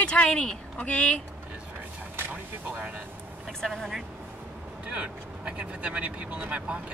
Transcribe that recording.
Tiny, okay? It is very tiny. How many people are in it? Like 700. Dude, I can fit that many people in my pocket.